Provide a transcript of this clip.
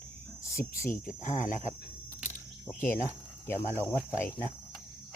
14.5 นะครับ โอเคเนาะเดี๋ยวมาลองวัดไฟนะ